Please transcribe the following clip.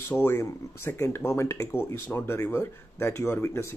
Saw a second moment ago is not the river that you are witnessing.